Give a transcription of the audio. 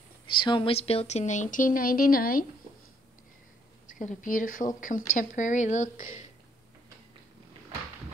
This home was built in 1999. It's got a beautiful contemporary look.